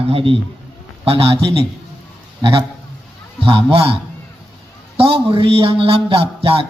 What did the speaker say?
ให้ดี ปัญหาที่หนึ่งนะครับ ถามว่าต้องเรียงลำดับจาก